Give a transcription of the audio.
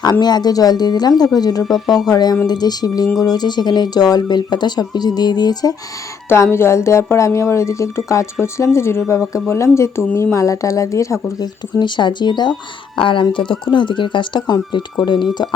আমি আগে জল দিয়ে দিলাম, তারপরে জুডোর পাপাও ঘরে আমাদের যে শিবলিঙ্গ রয়েছে সেখানে জল বেলপাতা সব কিছু দিয়ে দিয়েছে। তো আমি জল দেওয়ার পর আমি আবার ওইদিকে একটু কাজ করছিলাম, তো জুডোর বাবাকে বললাম যে তুমি মালা টালা দিয়ে ঠাকুরকে একটুখানি সাজিয়ে দাও, আর আমি ততক্ষণ ওইদিকের কাজটা কমপ্লিট করে নিই। তো।